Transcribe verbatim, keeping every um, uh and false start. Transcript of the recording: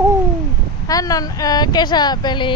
Hän on ö, kesäpeli.